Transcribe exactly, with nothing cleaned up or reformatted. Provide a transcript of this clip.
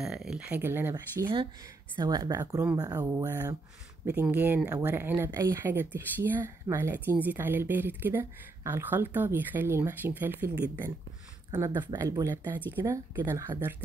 الحاجة اللي أنا بحشيها، سواء بقى كرنب أو بتنجان أو ورق عنب، اي حاجة بتحشيها معلقتين زيت على البارد كده على الخلطة بيخلي المحشي مفلفل جدا. هنضف بقى البوله بتاعتي كده كده. أنا حضرت.